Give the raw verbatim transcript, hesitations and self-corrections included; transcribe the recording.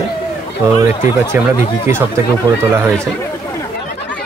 তো দেখতেই পাচ্ছি আমরা ভিকিকে সব থেকে উপরে তোলা হয়েছে।